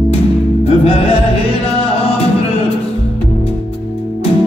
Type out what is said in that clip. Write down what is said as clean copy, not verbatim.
Nu färgar hela havet rött.